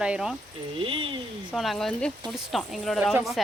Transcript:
ஆயிரும். ஸோ நாங்கள் வந்து முடிச்சிட்டோம் எங்களோட ரவுண்ட்ஸை.